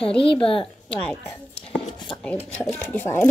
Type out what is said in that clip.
Hoodie, but like slime, so it's pretty slime.